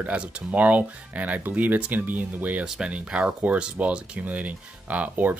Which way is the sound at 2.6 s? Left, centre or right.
Centre.